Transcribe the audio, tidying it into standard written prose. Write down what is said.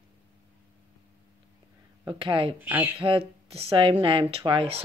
Okay, I've heard the same name twice.